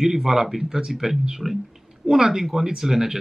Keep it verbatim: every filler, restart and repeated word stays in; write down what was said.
Valabilității permisului, una din condițiile necesare.